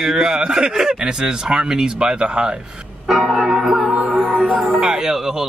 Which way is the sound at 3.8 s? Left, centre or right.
Right.